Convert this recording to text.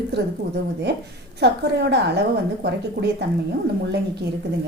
இருக்கிறதுக்கு உதவுது. சர்க்கரையோட அளவை வந்து குறைக்கக்கூடிய தன்மையும் இந்த முள்ளங்கிக்கு இருக்குதுங்க.